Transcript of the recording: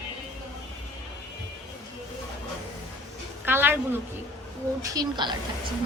কালারগুলো কি কঠিন কালার থাকছে।